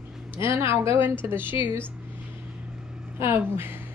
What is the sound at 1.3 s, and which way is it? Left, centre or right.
Speech, right.